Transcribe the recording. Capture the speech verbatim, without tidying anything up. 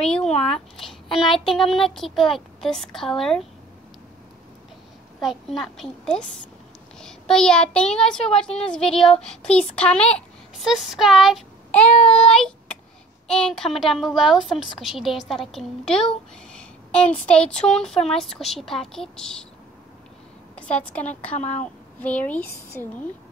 You want. And I think I'm gonna keep it like this color. Like not paint this. But yeah, thank you guys for watching this video. Please comment, subscribe, and like. And comment down below some squishy dares that I can do. And stay tuned for my squishy package, because that's gonna come out very soon.